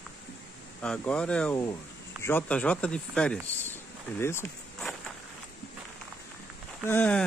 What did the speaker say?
Agora é o JJ de férias, beleza?